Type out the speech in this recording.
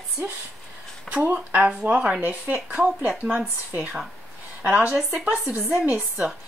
Pour avoir un effet complètement différent. Alors, je ne sais pas si vous aimez ça.